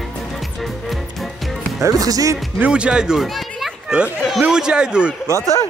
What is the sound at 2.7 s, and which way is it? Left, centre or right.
Speech, centre.